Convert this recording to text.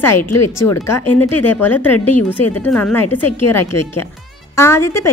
സൈഡിൽ വെച്ച് കൊടുക്കുക. എന്നിട്ട് ഇതേപോലെ ത്രെഡ് യൂസ് ചെയ്തിട്ട് നന്നായിട്ട് സെക്യൂർ ആക്കി വെക്കുക. ആദ്യത്തെ